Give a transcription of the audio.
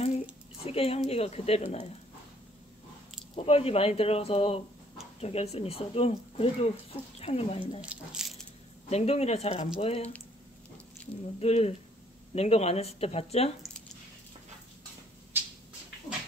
쑥의 향기가 그대로 나요. 호박이 많이 들어가서 저기 할 순 있어도 그래도 쑥 향이 많이 나요. 냉동이라 잘 안 보여요. 늘 냉동 안 했을 때 봤죠?